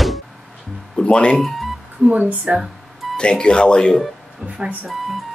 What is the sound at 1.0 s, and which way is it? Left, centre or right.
Speech, left.